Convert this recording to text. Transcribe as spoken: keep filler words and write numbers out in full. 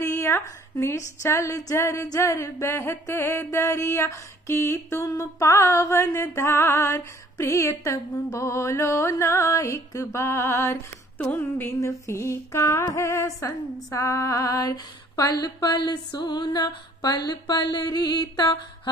दरिया, निश्चल झर झर बहते दरिया की तुम पावन धार, प्रियतम बोलो ना एक बार, तुम बिन फीका है संसार। पल पल सूना पल पल रीता।